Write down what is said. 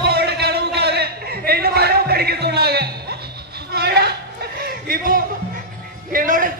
அப்பாவோட கனவுக்காக என்ன மரம் படிக்க சொன்னாங்க. ஆனா இப்போ என்னோட.